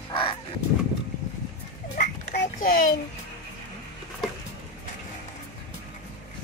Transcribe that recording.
Chicken.